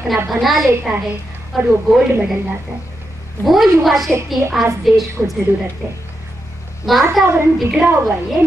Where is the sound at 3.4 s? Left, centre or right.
Centre.